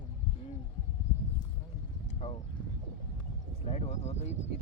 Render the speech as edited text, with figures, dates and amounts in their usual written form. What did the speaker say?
हो, स्लाइड होत होत.